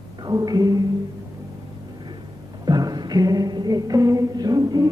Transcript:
Gros cul. Parce qu'elle était gentille.